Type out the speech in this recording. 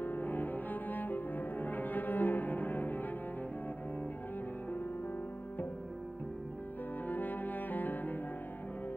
(no speech)